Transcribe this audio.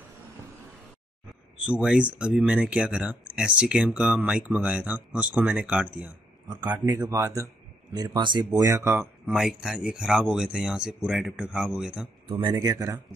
So guys अभी मैंने क्या करा, SJCAM का माइक मंगाया था, उसको मैंने काट दिया और काटने के बाद मेरे पास ये बोया का माइक था, ये ख़राब हो गया था, यहाँ से पूरा एडेप्टर ख़राब हो गया था। तो मैंने क्या करा,